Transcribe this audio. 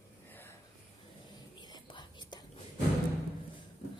Y después aquí está.